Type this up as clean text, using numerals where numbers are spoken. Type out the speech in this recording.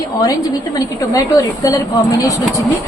Orange with మనకి tomato red colour combination వచ్చింది.